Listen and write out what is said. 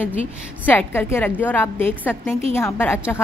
जी set करके रख दिया। और आप देख सकते हैं कि यहाँ पर अच्छा।